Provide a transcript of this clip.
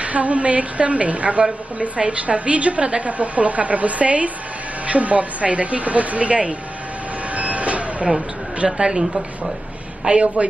Arrumei aqui também. Agora eu vou começar a editar vídeo pra daqui a pouco colocar pra vocês. Deixa o Bob sair daqui que eu vou desligar ele. Pronto, já tá limpo aqui fora. Aí eu vou